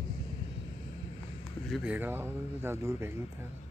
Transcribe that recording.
फिर भी फेंक रहा, ज़्यादा दूर फेंकना था।